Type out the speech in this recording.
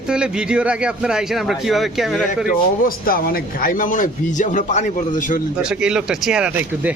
তাহলে ভিডিওর আগে আপনারা আইসেন, আমরা কিভাবে ক্যামেরা করি। অবস্থা মানে ঘাইমা মনে হয় ভিজা, মনে হয় পানি পড়তেছে শরীর। দর্শক, এই লোকটার চেহারাটা একটু।